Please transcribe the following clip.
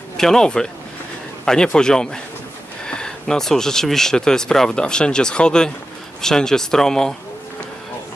Pionowy, a nie poziomy. No cóż, rzeczywiście to jest prawda. Wszędzie schody, wszędzie stromo.